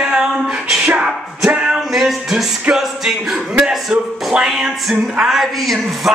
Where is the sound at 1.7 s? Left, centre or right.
Centre.